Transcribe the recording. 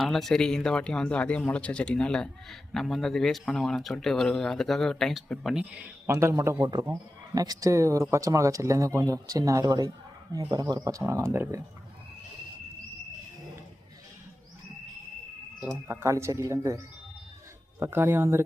அதனால் சரி இந்த வாட்டியும் வந்து அதே முளைச்ச செடினால நம்ம வந்து அதை வேஸ்ட் பண்ண வேணாம்னு சொல்லிட்டு ஒரு அதுக்காக டைம் ஸ்பெண்ட் பண்ணி பந்தல் மட்டும் போட்டிருக்கோம். நெக்ஸ்ட்டு ஒரு பச்சை மிளகா செடியிலேருந்து கொஞ்சம் சின்ன அறுவடை. இங்கே பாருங்க, ஒரு பச்சை மிளகா வந்திருக்கு. அப்புறம் தக்காளி செடியிலேருந்து தக்காளியும் வந்திருக்கு.